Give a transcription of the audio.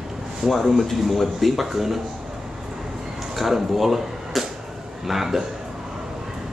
O aroma de limão é bem bacana. Carambola, nada.